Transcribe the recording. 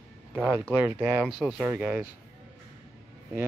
God, the glare's bad. I'm so sorry, guys. Yeah.